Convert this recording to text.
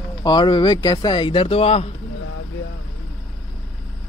और विवेक कैसा है? इधर तो आ।